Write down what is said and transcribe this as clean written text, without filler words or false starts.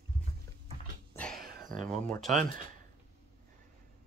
And one more time.